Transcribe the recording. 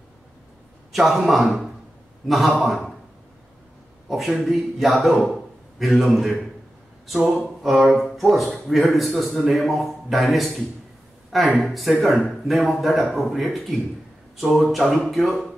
Chahaman, Nahapan. Option D, Yadav, Bhillamdev. So first we have discussed the name of dynasty and second name of that appropriate king. So Chalukya